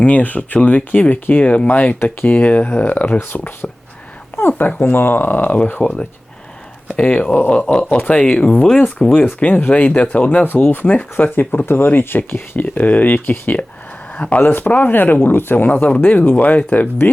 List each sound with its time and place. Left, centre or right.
0.0 s speech: left
5.8 s speech: left
9.6 s speech: left
10.4 s speech: left
12.6 s speech: left